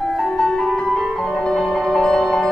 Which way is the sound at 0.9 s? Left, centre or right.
Centre.